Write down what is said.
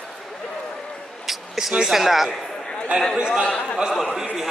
It's not even that. And please, my husband, be behind.